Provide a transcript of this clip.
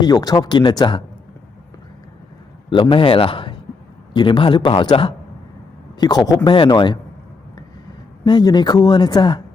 ที่หยกชอบกินนะจ๊ะ แล้วแม่ล่ะ อยู่ในบ้านหรือเปล่าจ๊ะ พี่ขอพบแม่หน่อย แม่อยู่ในครัวนะจ๊ะ